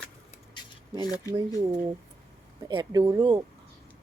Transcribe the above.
แม่นกไม่อยู่ มาแอบดูลูก